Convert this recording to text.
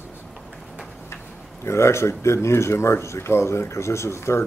It actually didn't use the emergency clause in it because this is the third